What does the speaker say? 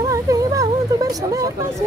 Tiba untuk berselebrasi.